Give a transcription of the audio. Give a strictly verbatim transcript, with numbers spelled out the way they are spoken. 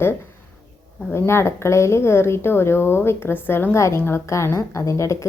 പിന്നെ അടുക്കളയിൽ കയറിയിട്ട് ഓരോ വിക്രസുകളും കാര്യങ്ങളൊക്കെയാണ്. അതിന്റെ ഇടയ്ക്ക്.